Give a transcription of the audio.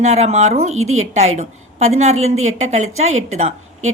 16ஆ மாறும், இது 8 ஆயிடும். 16லேருந்து 8 கழிச்சா 8 தான்.